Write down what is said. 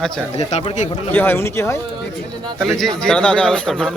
আচ্ছা। আচ্ছা, তারপর কি ঘটনা? কি হয়, উনি কি হয়? তাহলে যে দাদা, দাদা, ওয়েট কর।